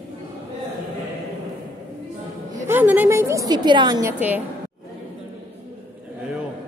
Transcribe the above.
Ah, non hai mai visto i piranha te?